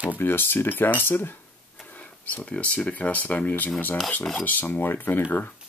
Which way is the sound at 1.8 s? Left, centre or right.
Left.